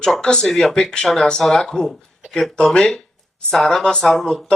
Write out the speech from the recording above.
ચોક્કસ એવી અપેક્ષા અને આશા રાખું કે તમે સારામાં સારું ઉત્તમ.